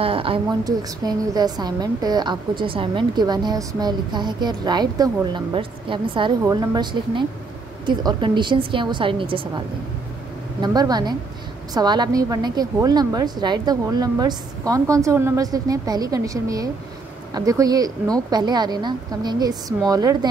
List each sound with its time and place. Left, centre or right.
0.0 s a woman's voice: right